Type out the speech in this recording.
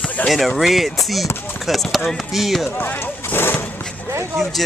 In a red tee, 'cause I'm here. If you just